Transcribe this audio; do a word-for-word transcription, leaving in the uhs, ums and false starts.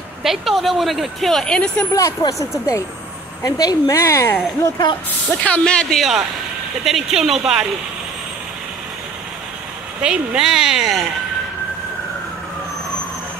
They thought they were gonna kill an innocent black person today. And they mad. Look how look how mad they are that they didn't kill nobody. They mad.